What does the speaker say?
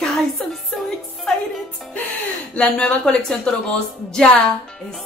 Guys, I'm so excited. La nueva colección Torogoz ya